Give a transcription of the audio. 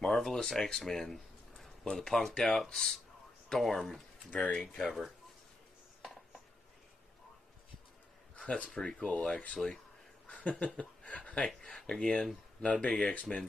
Marvelous X-Men with a punked out Storm variant cover. That's pretty cool, actually. Again, not a big X-Men